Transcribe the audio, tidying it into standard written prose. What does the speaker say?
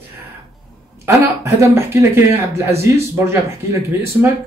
أنا هذا بحكي لك يا عبد العزيز، برجع بحكي لك باسمك.